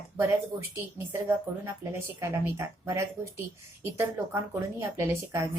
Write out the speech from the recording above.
बऱ्याच गोष्टी निसर्गाकडून आपल्याला शिकायला मिळतात, बऱ्याच गोष्टी इतर लोकांकडूनही आपल्याला शिकायला.